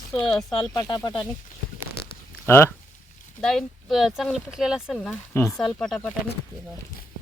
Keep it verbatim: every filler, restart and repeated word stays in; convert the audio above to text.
साल पटापटा निघ. हा. डाळिंब अं, चांगलं पिकलेलं असेल ना, हं. साल पटापटा निघते बघ.